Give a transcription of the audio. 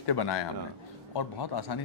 बनाए हमने और बहुत आसानी।